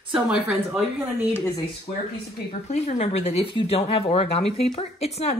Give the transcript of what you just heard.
So my friends, all you're gonna need is a square piece of paper. Please remember that if you don't have origami paper, it's not